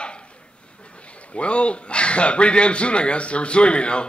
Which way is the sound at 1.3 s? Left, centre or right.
Left.